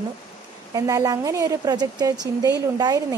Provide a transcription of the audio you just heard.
എന്നാൽ അങ്ങനെയൊരു പ്രൊജക്ട് ചിന്തയിലുണ്ടായിരുന്നെങ്കിലും.